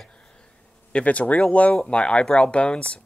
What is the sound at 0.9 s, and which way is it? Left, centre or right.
Speech, left.